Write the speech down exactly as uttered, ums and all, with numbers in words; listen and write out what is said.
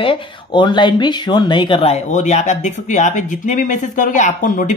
Online भी show नहीं कर रहा है। और यहाँ पे आप देख सकते हो, यहाँ पे जितने भी मैसेज करोगे आपको नोटिफिकेशन।